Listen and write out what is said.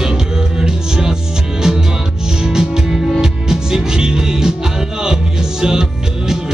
The burden's just too much. See, Keely, I love your suffering.